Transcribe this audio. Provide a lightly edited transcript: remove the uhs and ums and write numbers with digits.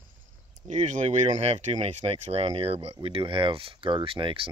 Usually we don't have too many snakes around here, but we do have garter snakes.